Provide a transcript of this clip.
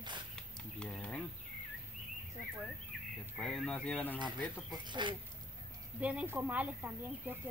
Bien. Se puede. Se puede, no así vienen jarritos, pues. Sí. Vienen comales también, yo.